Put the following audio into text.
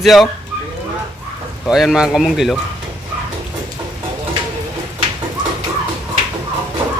Siya, oh. So ayan mga kamungkil, oh.